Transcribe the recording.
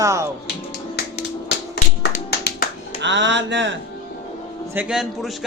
আর না, সেকেন্ড পুরস্কার।